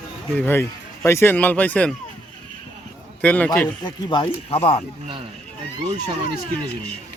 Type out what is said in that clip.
এই ভাই পাইছেন মাল পাইছেন? তেল নাকি? এটা কি ভাই সাবান? না না, এটা গোল সাবান স্কিনের জন্য।